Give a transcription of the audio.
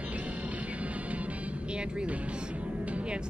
And release. Hands.